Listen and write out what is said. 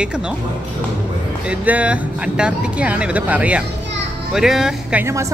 കേൾക്കുന്നോ? ഇത് അന്റാർട്ടിക്കയാണ് ഇത് പറയാം. ഒരു കഴിഞ്ഞ മാസം.